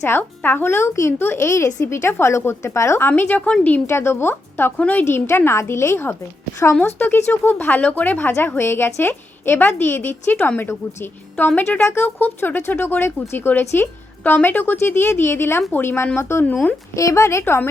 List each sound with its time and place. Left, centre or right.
0.0 s a woman's voice: left
3.1 s speech: left
3.8 s a woman's voice: left
4.8 s speech: left
5.0 s a woman's voice: left
8.5 s a woman's voice: left
16.9 s a woman's voice: left
17.4 s speech: left